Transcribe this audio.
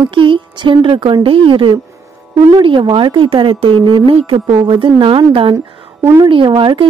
நோக்கி சென்று கொண்டே இரு. உன்னுடைய வாழ்க்கை தரத்தை நிர்ணயிக்கப் போவது நான் தான். உன்னுடைய வாழ்க்கை